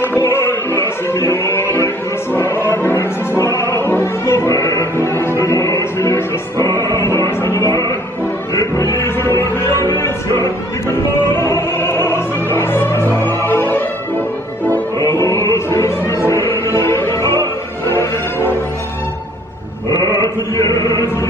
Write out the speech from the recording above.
Мой нашей юной красавицы стал, но в эту же ночь лишь осталась одна, и призрак явился и грозно сказал: положил смертельный. Ответь.